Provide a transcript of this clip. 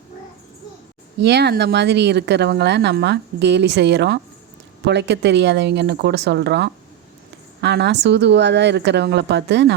ஏன் அந்த மாதிரி இருக்கிறவங்கள நம்ம கேலி செய்கிறோம், பொழைக்க தெரியாதவங்கன்னு கூட சொல்கிறோம். ஆனால் சூதுவாதாக இருக்கிறவங்கள பார்த்து.